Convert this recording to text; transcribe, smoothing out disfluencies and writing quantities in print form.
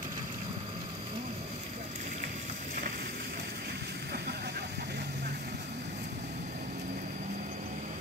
(no speech)